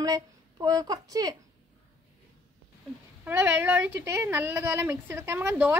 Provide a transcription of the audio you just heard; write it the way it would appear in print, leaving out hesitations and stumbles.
നമ്മൾ കുറച്ച് നമ്മൾ വെള്ളം ഒഴിച്ചിട്ട് നല്ലതുപോലെ മിക്സ് ചെയ്തെടുക്കാം. നമുക്ക് ദോശ.